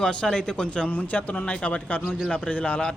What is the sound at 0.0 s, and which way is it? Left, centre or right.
Speech, left.